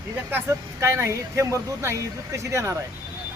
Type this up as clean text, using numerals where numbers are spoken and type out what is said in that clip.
हिच्या कासत काय नाही, थेंबर दूध नाही, दूध कशी देणार आहे?